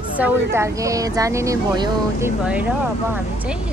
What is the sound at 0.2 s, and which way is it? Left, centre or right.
Speech, centre.